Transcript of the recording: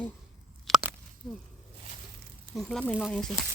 ลำน้อยๆจั่งซี้